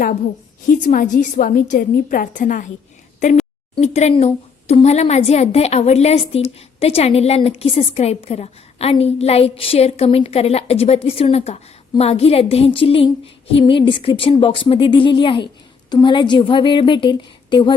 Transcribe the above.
लाभो हीच माझी स्वामीचरणी प्रार्थना आहे. तर मित्रांनो, तुम्हाला माझे अध्याय आवडले असतील तर चॅनेलला नक्की सबस्क्राईब करा आणि like, share, comment करायला अजिबात विसरू नका. मागील अध्यायांची लिंक ही मी डिस्क्रिप्शन बॉक्समध्ये दिलेली आहे. तुम्हाला जेव्हा वेळ भेटेल तेव्हा.